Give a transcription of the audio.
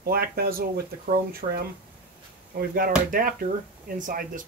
Black bezel with the chrome trim. And we've got our adapter inside this